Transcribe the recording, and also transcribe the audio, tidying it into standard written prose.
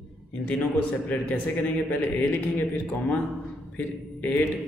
इन तीनों को सेपरेट कैसे करेंगे? पहले ए लिखेंगे, फिर कॉमा, फिर 8।